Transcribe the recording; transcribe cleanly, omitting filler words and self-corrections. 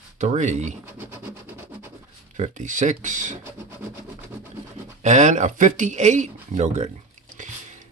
3, 56, and a 58. No good.